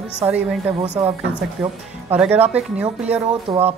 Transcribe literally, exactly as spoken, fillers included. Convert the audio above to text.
सारे इवेंट है वो सब आप खेल सकते हो। और अगर आप एक न्यू प्लेयर हो तो आप।